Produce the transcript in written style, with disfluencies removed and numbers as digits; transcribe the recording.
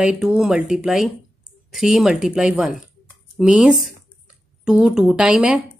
2 multiply 3 multiply 1 means 2 2 time है।